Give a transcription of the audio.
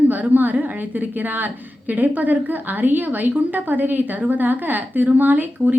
வருமாறு அழைத்திருக்கிறார். கிடைப்பதற்கு அரிய வைகுண்ட பதவியை தருவதாக திருமாலே கூறி.